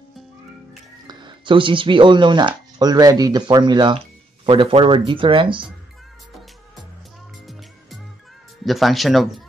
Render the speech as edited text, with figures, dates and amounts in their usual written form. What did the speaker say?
So since we all know na already the formula for the forward difference, the function of